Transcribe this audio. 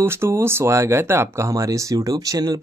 दोस्तों, स्वागत है आपका हमारे इस YouTube channel.